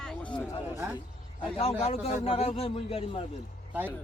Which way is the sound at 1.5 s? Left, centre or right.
Left.